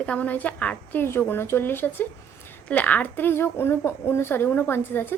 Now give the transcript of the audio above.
কেমন হয়েছে? 38 যোগ 39 আছে, তাহলে 38 যোগ 49 আছে।